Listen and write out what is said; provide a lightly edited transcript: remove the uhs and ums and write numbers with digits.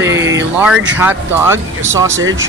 A large hot dog, sausage.